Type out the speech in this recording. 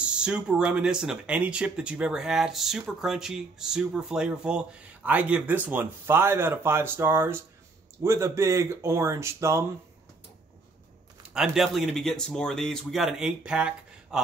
Super reminiscent of any chip that you've ever had. Super crunchy, super flavorful. I give this one 5 out of 5 stars with a big orange thumb. I'm definitely going to be getting some more of these. We got an 8-pack.